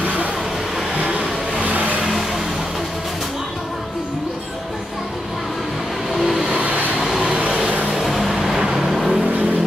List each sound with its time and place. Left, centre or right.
1.6 s vehicle: right
6.2 s vehicle: centre
6.6 s vehicle: right
7.0 s vehicle: centre